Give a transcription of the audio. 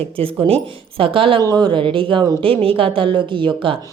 check చేసుకొని సకాలంలో రెడీగా ఉంటే మీ ఖాతాల్లోకి ఈ యొక్క